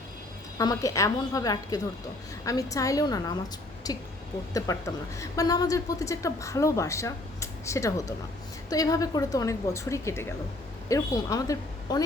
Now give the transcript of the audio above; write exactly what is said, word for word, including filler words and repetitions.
আমাকে এমনভাবে আটকে ধরতো, আমি চাইলেও না নামাজ ঠিক পড়তে পারতাম না, বা নামাজের প্রতি যে একটা ভালোবাসা সেটা হতো না। তো এভাবে করে তো অনেক বছরই কেটে গেল। এরকম আমাদের অনেক।